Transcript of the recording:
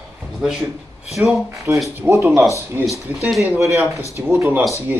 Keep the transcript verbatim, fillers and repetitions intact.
Значит, все. То есть вот у нас есть критерии инвариантности, вот у нас есть.